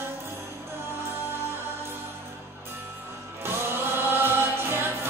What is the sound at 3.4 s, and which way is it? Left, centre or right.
Music, right.